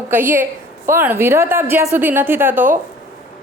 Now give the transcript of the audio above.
કહીએ, પણ વિરહ તાપ જ્યાં સુધી નથી થતો.